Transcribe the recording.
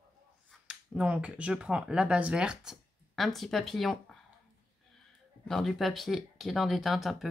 Donc, je prends la base verte, un petit papillon dans du papier qui est dans des teintes un peu